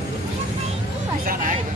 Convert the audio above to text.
Bisa naik.